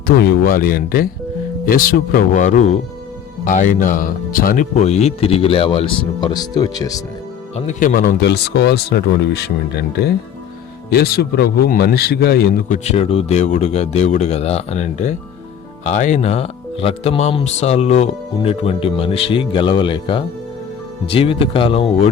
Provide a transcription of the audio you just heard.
ఇవ్వాలి అంటే యేసు ప్రభువారు ఆయన చనిపోయి తిరిగి లేవాల్సిన పరిస్థితి వచ్చేసింది. అందుకే మనం తెలుసుకోవాల్సినటువంటి విషయం ఏంటంటే, యేసు ప్రభు మనిషిగా ఎందుకు వచ్చాడు, దేవుడు కదా అని అంటే, ఆయన రక్తమాంసాల్లో ఉండేటువంటి మనిషి గెలవలేక జీవితకాలం.